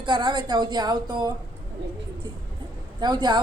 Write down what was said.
આવે ત્યાં સુધી આવતો, ત્યાં સુધી.